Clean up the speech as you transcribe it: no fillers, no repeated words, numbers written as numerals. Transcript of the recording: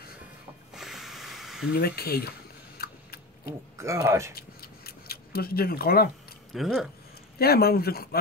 When you were a kid. Oh, God. That's a different colour. Is it? Yeah, mine was.